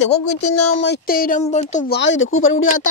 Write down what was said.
देखो कितना मस्त है डंपर तो भाई, देखो ऊपर उड़ जाता।